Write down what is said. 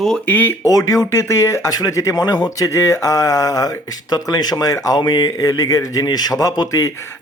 তো এই অডিওটিতে আসলে যেটি মনে হচ্ছে যে তৎকালীন সময়ের আওয়ামী লীগের যিনি সভাপতি